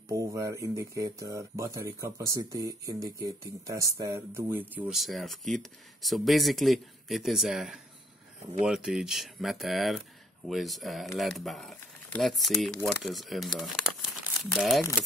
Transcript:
Power indicator, battery capacity indicating tester, do-it-yourself kit. So basically it is a voltage meter with a LED bar. Let's see what is in the bag.